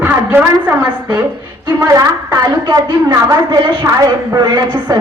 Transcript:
भाग्यवान समजते की मला तालुक्यातील नावाजलेल्या शाळेत बोलण्याची संधी.